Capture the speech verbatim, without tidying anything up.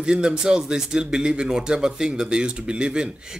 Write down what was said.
Within themselves, they still believe in whatever thing that they used to believe in.